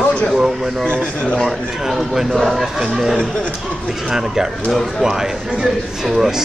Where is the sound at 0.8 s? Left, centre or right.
Left.